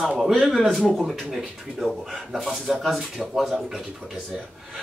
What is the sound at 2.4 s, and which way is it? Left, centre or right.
Speech, centre.